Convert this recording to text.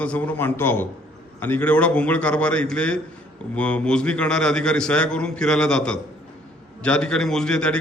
समोर मांडतो आहोत. आणि इकडे एवढा भोंगळ कारभार आहे, इथले मोजणी करणारे अधिकारी सह्या करून फिरायला जातात. ज्या ठिकाणी मोजणी आहे त्या ठिकाणी.